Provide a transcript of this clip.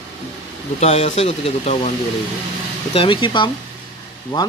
দুটা এ আছে, গতিকে দুটা ওৱান দিব লাগিব। তেতিয়া আমি কি পাম? ওৱান।